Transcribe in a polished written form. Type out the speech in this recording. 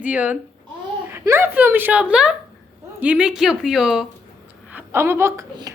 Diyorsun. Ne yapıyormuş abla? Yemek yapıyor. Ama bak.